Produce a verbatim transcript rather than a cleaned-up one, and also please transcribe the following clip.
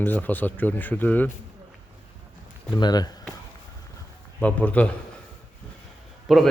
Evimizin fasad görünüşüdür. Deməli, bax burada. Bura.